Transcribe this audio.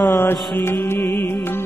আসি।